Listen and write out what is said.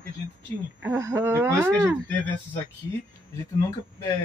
Que a gente tinha. Depois que a gente teve essas aqui, a gente nunca.